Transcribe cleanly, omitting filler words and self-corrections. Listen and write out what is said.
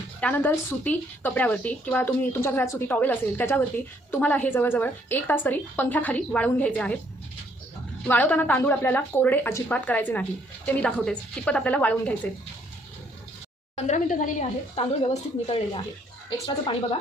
त्यानंतर सुती कपड्यावरती किंवा तुम्ही तुमच्या घरात सुती टॉवेल असेल त्याच्यावरती तुम्हाला हे जवळजवळ 1 तास तरी पंख्याखाली वाळवून घ्यायचे आहेत. वाळवताना तांदूळ आपल्याला कोरडे अजिबात करायचे नाही, ते मी दाखवतेच कितपत आपल्याला वाळवून घ्यायचे. 15 मिनिटं झालेली आहेत, तांदूळ व्यवस्थित नितळलेले आहेत. एक्स्ट्राचं पाणी बघा.